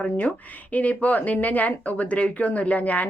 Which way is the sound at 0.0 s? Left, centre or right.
Left.